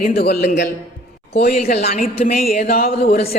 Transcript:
தெரிந்து கொள்ளுங்கள். கோயில்கள் அனைத்துமே ஏதாவது ஒரு